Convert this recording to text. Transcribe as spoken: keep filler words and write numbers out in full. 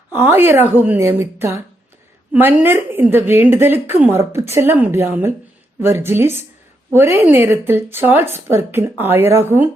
ஆயராகவும் நியமித்தார். மன்னரின் இந்த வேண்டுதலுக்கு மறுப்பு செல்ல முடியாமல் வர்ஜிலிஸ் ஒரே நேரத்தில் சால்ஸ்பர்க்கின் ஆயராகவும்.